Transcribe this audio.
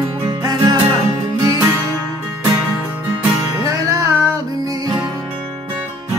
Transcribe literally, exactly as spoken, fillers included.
And I'll be me, and I'll be me.